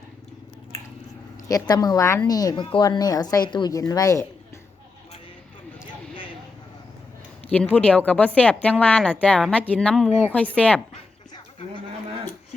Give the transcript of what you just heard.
เฮ็ดแต่มื้อวานนี่ มื้อก่อนนี่เอาใส่ตู้เย็นไว้ กินผู้เดียวก็บ่แซ่บจั่งว่าล่ะจ้า มากินนำหมู่ค่อยแซ่บ มา มา มา